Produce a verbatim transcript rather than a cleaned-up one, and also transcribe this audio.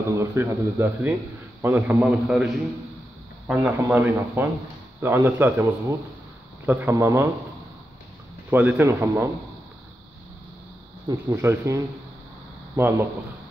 الغرفة، هذا الداخلي، وعندنا الحمام الخارجي، عندنا حمامين عفوا، لا عندنا ثلاثة مزبوط، ثلاث حمامات، تواليتين وحمام مثل ما شايفين مع المطبخ.